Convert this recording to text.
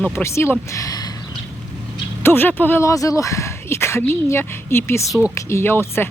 Просіло, то вже повилазило і каміння, і пісок. І я оце.